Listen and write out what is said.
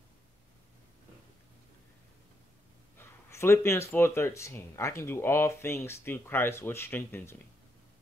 Philippians 4:13. I can do all things through Christ which strengthens me.